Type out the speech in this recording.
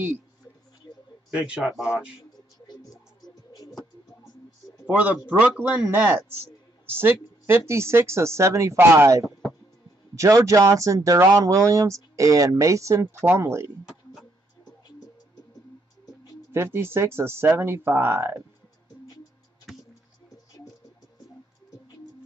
Big shot, Bosh. For the Brooklyn Nets, 56 of 75. Joe Johnson, Deron Williams, and Mason Plumlee. 56 of 75.